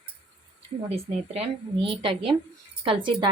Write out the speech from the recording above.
ನೋಡಿ ಸ್ನೇಹಿತರೆ, ನೀಟಾಗಿ ಕಲಸಿದ್ದ.